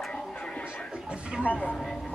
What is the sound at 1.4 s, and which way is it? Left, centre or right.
Speech, left.